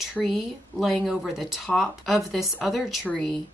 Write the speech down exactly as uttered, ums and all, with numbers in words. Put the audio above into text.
Tree laying over the top of this other tree.